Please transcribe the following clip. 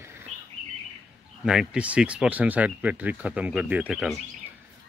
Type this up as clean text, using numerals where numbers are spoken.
96% शायद बैटरी ख़त्म कर दिए थे कल।